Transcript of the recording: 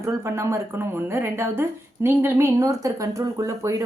Control பண்ணாமல் இருக்கணும் ஒன்று. ரெண்டாவது, நீங்களுமே இன்னொருத்தர் கண்ட்ரோல்குள்ளே போயிட.